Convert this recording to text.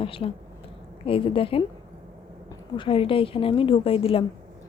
আসলাম। এই যে দেখেন মশারিটা এখানে আমি ঢুকাই দিলাম।